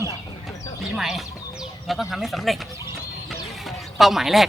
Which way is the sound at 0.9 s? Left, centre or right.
Centre.